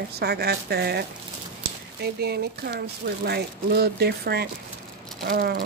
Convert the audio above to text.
So I got that. And then it comes with like little different